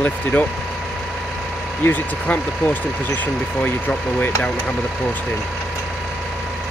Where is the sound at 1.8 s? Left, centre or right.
Left.